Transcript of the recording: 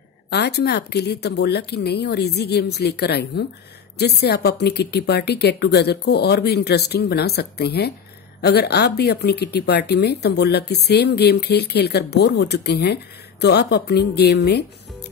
आज मैं आपके लिए तंबोला की नई और इजी गेम्स लेकर आई हूँ, जिससे आप अपनी kitty party get together को और भी इंटरेस्टिंग बना सकते हैं। अगर आप भी अपनी किट्टी पार्टी में तंबोला की सेम गेम खेल खेल कर बोर हो चुके हैं तो आप अपनी गेम में